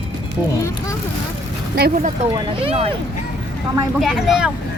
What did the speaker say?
กุ้ง ในพุทธตัวแล้วได้หน่อย ทำไมบ่กิน แกะแล้ว